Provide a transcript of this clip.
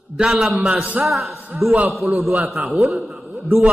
Dalam masa 22 tahun,